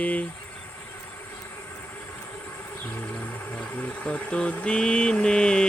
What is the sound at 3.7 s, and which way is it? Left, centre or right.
Speech, left.